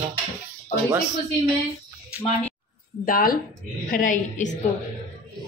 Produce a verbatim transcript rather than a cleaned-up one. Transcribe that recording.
और इसी खुशी में माही दाल फ्राई इसको।